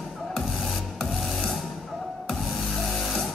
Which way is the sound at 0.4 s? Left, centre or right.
Centre.